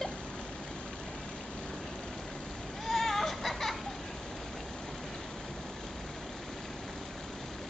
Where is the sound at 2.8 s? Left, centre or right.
Centre.